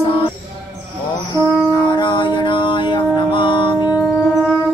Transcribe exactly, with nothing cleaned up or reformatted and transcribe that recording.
ॐ नारायणाय नमामि।